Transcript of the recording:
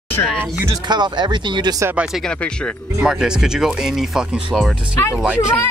You just cut off everything you just said by taking a picture. Marcus, could you go any fucking slower to see if the light changes?